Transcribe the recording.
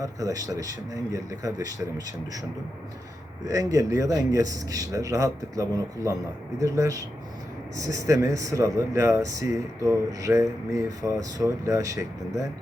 Arkadaşlar için, engelli kardeşlerim için düşündüm. Engelli ya da engelsiz kişiler rahatlıkla bunu kullanabilirler. Sistemi sıralı la, si, do, re, mi, fa, sol, la şeklinde.